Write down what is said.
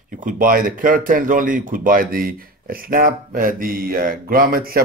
You could buy the curtains only, you could buy the snap, the grommet.